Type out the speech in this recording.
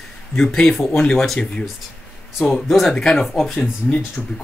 You pay for only what you've used. So those are the kind of options you need to be.